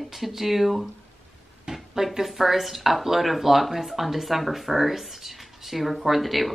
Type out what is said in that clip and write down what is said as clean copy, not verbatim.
To do like the first upload of Vlogmas on December 1st. So you record the day